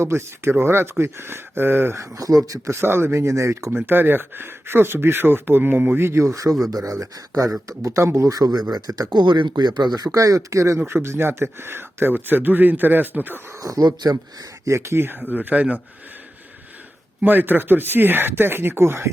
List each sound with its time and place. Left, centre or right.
0.0 s speech: right
2.0 s speech: right
2.5 s speech: right
3.7 s speech: right
13.6 s speech: right
14.6 s speech: right; by 15.8 s centre
17.2 s speech: right